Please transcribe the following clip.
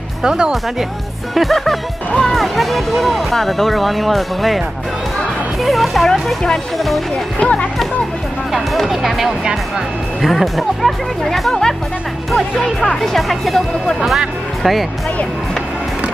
等等我三弟。哇，你看这些猪肉，画的都是王宁波的同类啊。这个是我小时候最喜欢吃的东西。给我来块豆腐行吗？小时候最喜欢买我们家的是吧？我不知道是不是你们家，都是我外婆在买。给我切一块，最喜欢看切豆腐的过程。好吧？可以。可以。